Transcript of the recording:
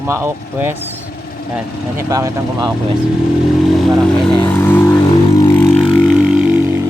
Gumaok West. Yan, yan yung pakit ng Gumaok West. Barangay na yan.